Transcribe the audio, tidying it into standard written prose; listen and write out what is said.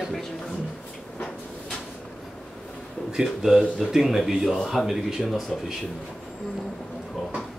Pressure. Okay, the thing might be your heart medication not sufficient. Oh.